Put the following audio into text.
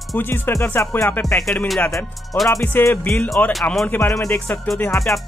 कुछ इस प्रकार से आपको यहाँ पे पैकेट मिल जाता है और आप इसे बिल और अमाउंट के बारे में देख सकते हो। तो यहाँ पे।